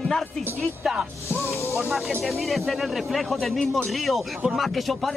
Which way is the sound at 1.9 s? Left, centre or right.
Centre.